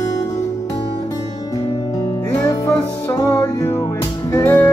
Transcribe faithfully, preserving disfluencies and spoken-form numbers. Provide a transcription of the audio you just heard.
If I saw you in